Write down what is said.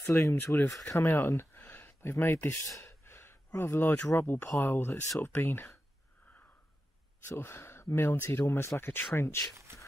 Flumes would have come out, and they've made this rather large rubble pile that's sort of been sort of mounted almost like a trench.